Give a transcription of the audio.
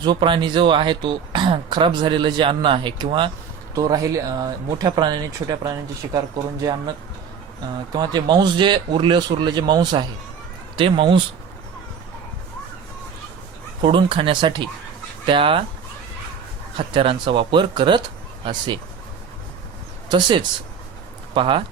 जो प्राणी जो आहे तो खराब झालेलं जे अन्न आहे किंवा तो राहिले मोठ्या प्राण्याने छोट्या प्राण्यांची शिकार करून जे अन्न किंवा ते मांस जे उरलं सुरलं जे मांस आहे, ते मांस फोडून खाण्यासाठी त्या हत्यारांचा वापर करत असे. तसेच पहा.